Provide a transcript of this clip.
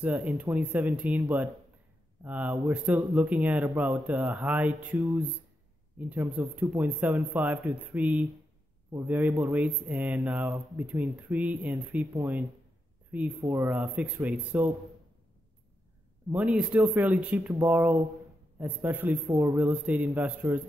In 2017, but we're still looking at about high twos in terms of 2.75 to 3 for variable rates, and between 3 and 3.3 for fixed rates. So money is still fairly cheap to borrow, especially for real estate investors.